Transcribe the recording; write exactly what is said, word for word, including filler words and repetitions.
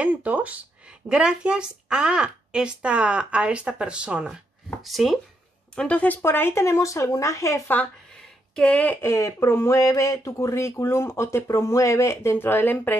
Gracias a esta, a esta persona, ¿sí? Entonces, por ahí tenemos alguna jefa que eh, promueve tu currículum o te promueve dentro de la empresa.